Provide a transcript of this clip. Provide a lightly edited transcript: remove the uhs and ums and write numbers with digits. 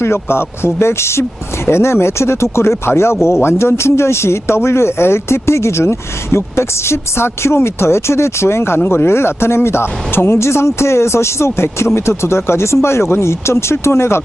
출력과 910Nm의 최대 토크를 발휘하고 완전 충전 시 WLTP 기준 614km의 최대 주행 가능 거리를 나타냅니다. 정지 상태에서 시속 100km 도달까지 순발력은 2.7톤에